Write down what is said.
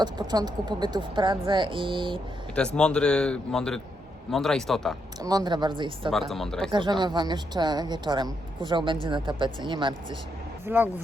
Od początku pobytu w Pradze i I to jest mądra istota. Mądra bardzo istota. Bardzo mądra istota. Pokażemy Wam jeszcze wieczorem. Kurzeł będzie na tapecie, nie martwcie się. Vlog.